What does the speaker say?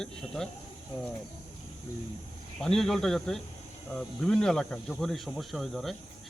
সেটা এই পানীয় জলটা যাতে বিভিন্ন এলাকায় যখন এই সমস্যা হয়ে দাঁড়ায়।